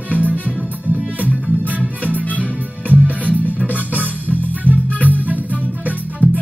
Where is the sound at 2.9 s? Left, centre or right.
Right.